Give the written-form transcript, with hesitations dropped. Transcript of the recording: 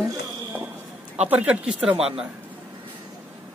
Upper cut किस तरह मारना है।